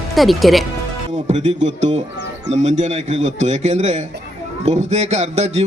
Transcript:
ತರೀಕೆರೆ. ನಮ್ಮ ಪ್ರದೀಪ್ ಗೊತ್ತು, ನಮ್ಮ ಮಂಜಾನಾಯಕರಿಗೆ ಗೊತ್ತು. ಯಾಕೆಂದರೆ ಬಹುತೇಕ ಅರ್ಧ ಜೀವನ.